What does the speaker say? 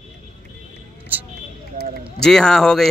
जी हाँ, हो गई।